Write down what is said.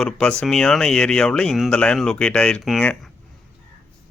ஒரு பசுமையான ஏரியாவில் இந்த லேண்ட் லொக்கேட் ஆகிருக்குங்க.